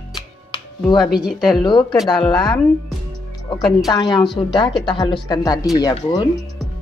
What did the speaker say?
2 biji telur ke dalam kentang yang sudah kita haluskan tadi ya Bun.